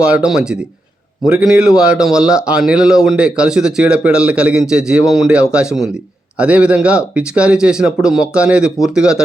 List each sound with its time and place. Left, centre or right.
0.0 s a man's voice: centre